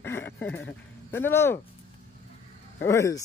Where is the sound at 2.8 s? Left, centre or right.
Centre.